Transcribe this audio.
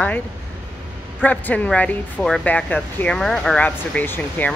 Prepped and ready for a backup camera or observation camera.